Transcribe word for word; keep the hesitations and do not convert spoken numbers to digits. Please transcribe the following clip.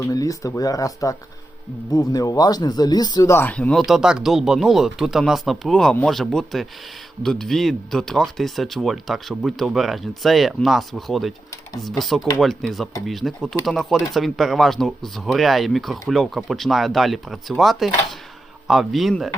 Не лізти, бо я раз так був неуважний, заліз сюди, і воно то так долбануло. Тут у нас напруга може бути до двох до трьох тисяч вольт, так що будьте обережні. Це є, в нас виходить з високовольтний запобіжник. Отут знаходиться, він переважно згоряє, мікрохвильовка починає далі працювати, а він